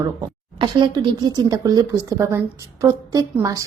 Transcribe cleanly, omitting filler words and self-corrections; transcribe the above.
আসলে একটু ডিপলি চিন্তা করলে বুঝতে পারবেন, প্রত্যেক মাসে।